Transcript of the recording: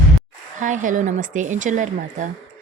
Hi, hello, ನಮಸ್ತೆ. ಎಂಚೊಲ್ಲರ್ ಮಾತ?